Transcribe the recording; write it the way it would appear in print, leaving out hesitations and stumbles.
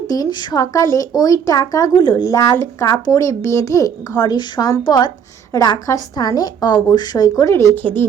দিন সকালে ওই টাকাগুলো লাল কাপড়ে বেঁধে ঘরের সম্পদ রাখার স্থানে অবশ্যই করে রেখে দিন।